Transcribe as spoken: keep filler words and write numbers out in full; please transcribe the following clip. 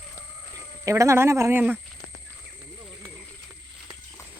എവിടെ നടാനാ പറഞ്ഞേ അമ്മ?